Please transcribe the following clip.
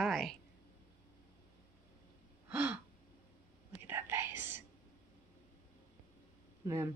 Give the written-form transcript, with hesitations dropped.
Eye. Look at that face. And then